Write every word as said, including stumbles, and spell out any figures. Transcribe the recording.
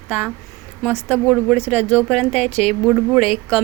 मस्त बुडबुडे सुद्धा, जोपर्यंत याचे बुडबुडे कमी.